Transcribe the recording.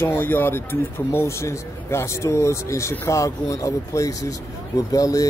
Showing y'all that Deuce Promotions got stores in Chicago and other places with Belaire.